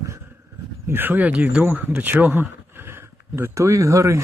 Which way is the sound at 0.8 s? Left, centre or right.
Right.